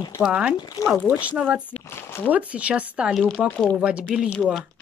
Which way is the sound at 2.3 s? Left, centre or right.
Right.